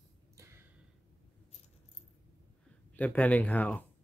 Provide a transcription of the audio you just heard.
Depending how.